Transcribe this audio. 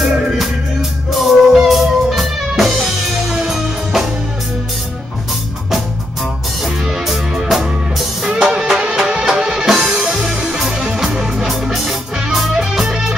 The heat is gone.